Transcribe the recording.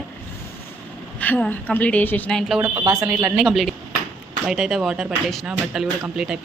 Complete చేసేసిన. ఇంట్లో కూడా బాసనలు ఇట్లా అన్నీ కంప్లీట్. బయట అయితే వాటర్ పట్టేసిన, బట్టలు కూడా కంప్లీట్ అయిపోయి.